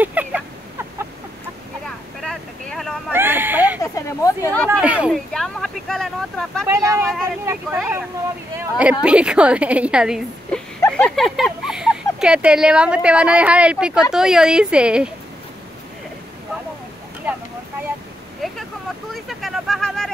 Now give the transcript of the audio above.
Mira, mira, espérate, que ya se lo vamos a dejar. Espérate, demonio. No, ya vamos a picarla en otra parte. Bueno, ya vamos a dejar el pico de ella. Un nuevo video. El pico de ella, dice. Que te van a dejar el pico tuyo, dice. Mira, mejor cállate. Es que como tú dices que nos vas a dar